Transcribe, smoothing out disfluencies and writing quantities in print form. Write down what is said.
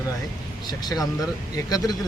आहे. शिक्षक आमदार एकत्रित.